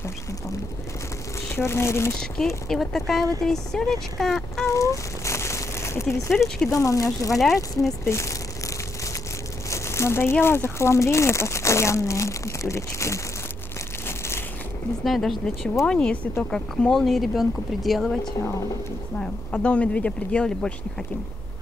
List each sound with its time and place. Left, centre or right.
1.5 s speech: left
2.3 s speech: centre
4.6 s crumpling: left
6.3 s speech: centre
6.7 s speech: left
7.3 s speech: centre
8.0 s speech: left
9.7 s crumpling: left
10.4 s speech: left
15.0 s speech: centre
15.9 s speech: centre
19.1 s speech: centre